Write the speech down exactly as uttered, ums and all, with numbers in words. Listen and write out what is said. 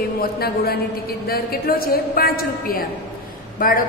મોતના ઘોડાની ટિકિટ દર કેટલો છે? પાંચ રૂપિયા. બાળકો.